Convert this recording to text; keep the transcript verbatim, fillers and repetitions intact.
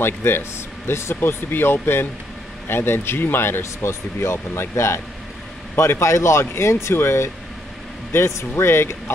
Like this. This is supposed to be open, and then Gminer is supposed to be open like that. But if I log into it, this rig